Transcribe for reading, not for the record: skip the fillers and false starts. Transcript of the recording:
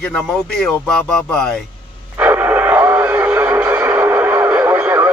In the Mobile. Bye, bye, bye. All right, 17. Yeah, we're getting ready.